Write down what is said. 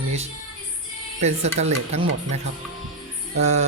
เป็นสแตนเลสทั้งหมดนะครับ